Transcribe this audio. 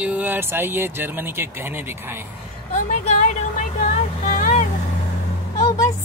Viewers, आइए Germany के गहने दिखाएं। Oh my God, oh my God, हार। ओ बस।